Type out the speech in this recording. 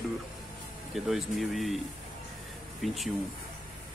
De 2021.